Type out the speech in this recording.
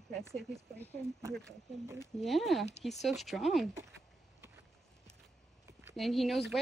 Impressive, his boyfriend, her boyfriend is. Yeah, he's so strong. And he knows where.